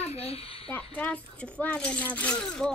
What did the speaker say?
That that's the flower number.